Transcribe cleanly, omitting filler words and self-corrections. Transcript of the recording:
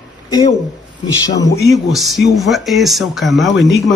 Eu me chamo Igor Silva, esse é o canal Enigma.